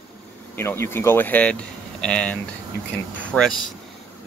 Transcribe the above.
You can go ahead and you can press.